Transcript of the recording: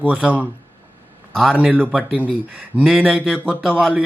కోసం 6 నెలలు పట్టింది. నేనైతే కొత్త వాళ్ళు.